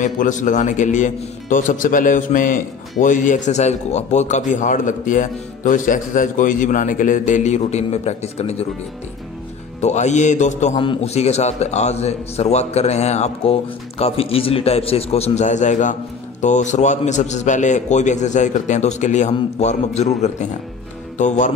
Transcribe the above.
Pullups लगाने के लिए तो सबसे पहले उसमें वो इजी एक्सरसाइज बहुत काफ़ी हार्ड लगती है, तो इस एक्सरसाइज को इजी बनाने के लिए डेली रूटीन में प्रैक्टिस करनी ज़रूरी होती है। तो आइए दोस्तों, हम उसी के साथ आज शुरुआत कर रहे हैं। आपको काफ़ी ईजिली टाइप से इसको समझाया जाएगा। तो शुरुआत में सबसे पहले कोई भी एक्सरसाइज करते हैं तो उसके लिए हम वार्म अप ज़रूर करते हैं। तो वार्म